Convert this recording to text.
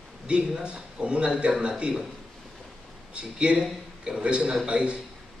Dignas como una alternativa. Si quieren, que regresen al país.